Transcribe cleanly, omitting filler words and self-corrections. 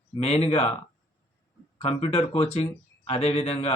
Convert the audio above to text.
మెయిన్గా computer coaching, అదేవిధంగా.